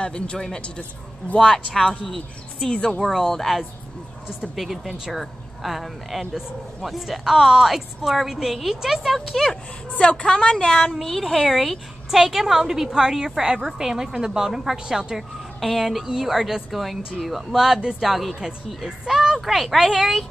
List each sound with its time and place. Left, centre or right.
0.0 s a woman's voice: left
1.4 s speech: centre
4.6 s speech: centre
9.8 s a woman's voice: left
11.0 s a woman's voice: centre
15.6 s a woman's voice: centre